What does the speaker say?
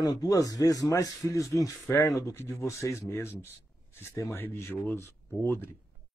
Duas vezes mais filhos do inferno do que de vocês mesmos. Sistema religioso, podre.